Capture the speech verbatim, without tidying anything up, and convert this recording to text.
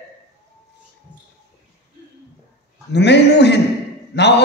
Numei nu hin now.